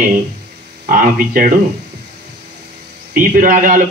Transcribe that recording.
ఆనందించాడు. తీపి రాగాలు.